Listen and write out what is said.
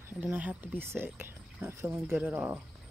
And then I have to be sick. Not feeling good at all.